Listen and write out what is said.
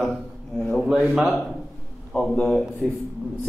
Overlay map of the